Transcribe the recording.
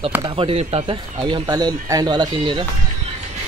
तो फटाफट ही निपटाते हैं। अभी हम पहले एंड वाला सीन ले रहे हैं।